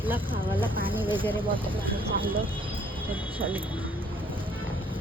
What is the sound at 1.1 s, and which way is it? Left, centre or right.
Speech, centre.